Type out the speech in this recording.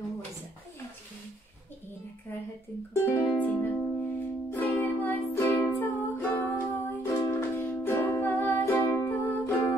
Hozza a anyácském, mi énekelhetünk a Marcinak. Cél Marci, hova lett a